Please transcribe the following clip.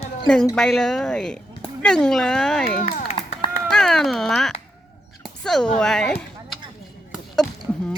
ดึงไปเลย ดึงเลย นั่นละ สวย อึ๊บ